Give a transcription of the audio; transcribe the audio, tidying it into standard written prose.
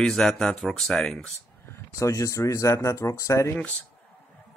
Reset network settings. So just reset network settings.